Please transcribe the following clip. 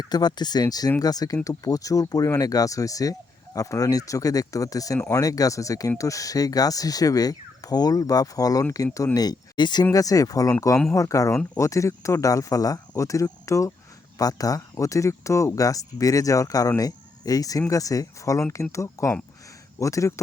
দেখতে পাচ্ছেন সিম গাছে কিন্তু প্রচুর পরিমাণে গাছ হয়েছে। আপনারা নিজ চোখে দেখতে পাচ্ছেন অনেক গাছ হয়েছে, কিন্তু সেই গাছ হিসেবে ফল বা ফলন কিন্তু নেই। এই সিম গাছে ফলন কম হওয়ার কারণ অতিরিক্ত ডালপালা, অতিরিক্ত পাতা, অতিরিক্ত গাছ বেড়ে যাওয়ার কারণে এই সিম গাছে ফলন কিন্তু কম। অতিরিক্ত।